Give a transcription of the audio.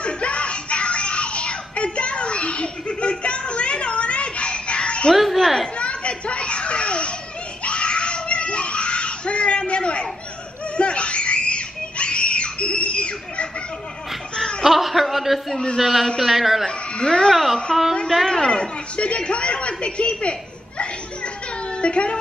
It's got a lid on it. What is that? It's not gonna touch you. Turn around the other way. Look. All her other siblings are looking at her like, girl, calm down. The Dakota wants to keep it. Dakota.